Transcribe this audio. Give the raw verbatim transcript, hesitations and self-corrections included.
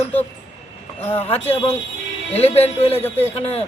আছে এবং ইলেভেন টুয়েলভে যাতে এখানে।